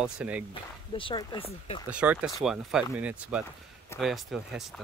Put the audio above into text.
Sineg. The shortest. The shortest one, 5 minutes, but Rhea still hesitant.